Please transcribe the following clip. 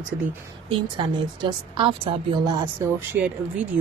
To the internet just after Biola herself shared a video.